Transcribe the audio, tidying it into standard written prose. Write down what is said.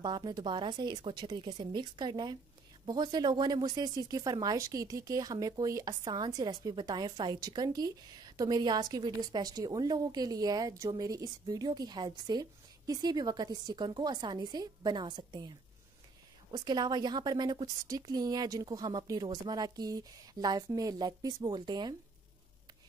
अब आपने दोबारा से इसको अच्छे तरीके से मिक्स करना है। बहुत से लोगों ने मुझसे इस चीज़ की फरमाइश की थी कि हमें कोई आसान सी रेसिपी बताएं फ्राइड चिकन की, तो मेरी आज की वीडियो स्पेशली उन लोगों के लिए है जो मेरी इस वीडियो की हेल्प से किसी भी वक्त इस चिकन को आसानी से बना सकते हैं। उसके अलावा यहाँ पर मैंने कुछ स्टिक ली हैं जिनको हम अपनी रोज़मर्रा की लाइफ में लेग पीस बोलते हैं।